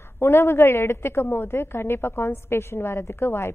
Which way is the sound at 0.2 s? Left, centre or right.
Left.